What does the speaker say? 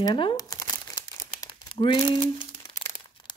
Yellow, green.